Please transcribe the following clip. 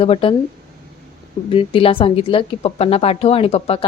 Button तिला सांगितलं की पप्पांना पाठव आणि पप्पा.